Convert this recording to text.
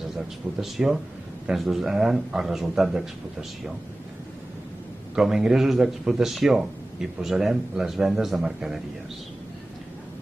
D'explotació, que ens donaran el resultat d'explotació. Com a ingressos d'explotació hi posarem les vendes de mercaderies.